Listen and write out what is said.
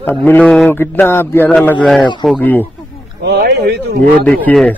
आदमी लोग कितना प्यारा लग रहा है फोगी, ये देखिए।